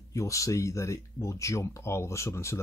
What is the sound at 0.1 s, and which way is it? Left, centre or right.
Speech, left.